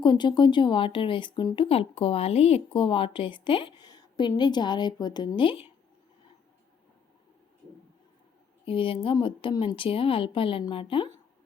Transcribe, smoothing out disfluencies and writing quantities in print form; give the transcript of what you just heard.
కొంచెం కొంచెం వాటర్ వేసుకుంటూ కలుపుకోవాలి. ఎక్కువ వాటర్ వేస్తే పిండి జారైపోతుంది. ఈ విధంగా మొత్తం మంచిగా కలపాలన్నమాట.